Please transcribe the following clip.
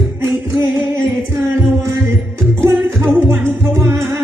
ไอ้เคชาละวัน คนเขาหวันผวา